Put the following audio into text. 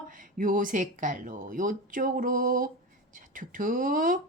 요 색깔로 요쪽으로 자, 툭툭.